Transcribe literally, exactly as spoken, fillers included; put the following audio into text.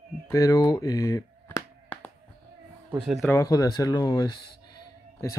Pero eh, pues el trabajo de hacerlo es, es